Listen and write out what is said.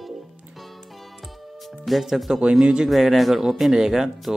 देख सकते हो कोई म्यूजिक वगैरह अगर ओपन रहेगा तो।